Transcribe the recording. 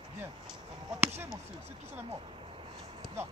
Bien. Ça ne peut pas toucher, monsieur. C'est tout, c'est la mort. Là.